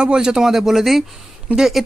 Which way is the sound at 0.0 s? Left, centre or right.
Centre.